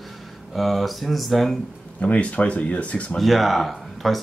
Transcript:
Since then, I mean, it's twice a year, 6 months. Yeah, twice.